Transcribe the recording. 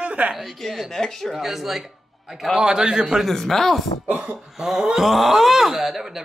that? You can't get an extra. Because like, I kind of Oh, I thought you were going to put it in his mouth. Oh. Huh? That would never.